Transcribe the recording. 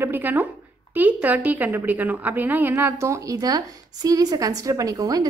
கண்டுபிடிக்கணும், T30 கண்டுபிடிக்கணும். அப்படின்னா என்ன அர்த்தம்? இதை சீரீஸை கன்சிடர் பண்ணிக்கோங்க. இந்த